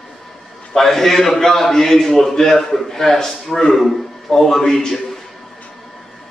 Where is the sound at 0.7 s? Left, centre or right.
Centre.